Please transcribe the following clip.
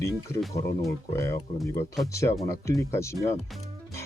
링크를 걸어 놓을 거예요. 그럼 이걸 터치하거나 클릭하시면